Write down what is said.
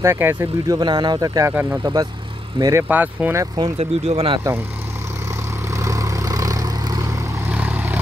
है कैसे वीडियो बनाना होता है, क्या करना होता है। बस मेरे पास फ़ोन है, फ़ोन से वीडियो बनाता हूँ।